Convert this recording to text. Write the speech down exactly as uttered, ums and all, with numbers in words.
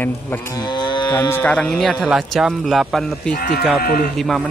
Legi. Dan sekarang ini adalah jam delapan lebih tiga puluh lima menit.